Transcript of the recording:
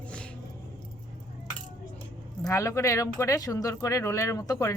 ভালো করে এরম করে সুন্দর করে রোলের মতো করে।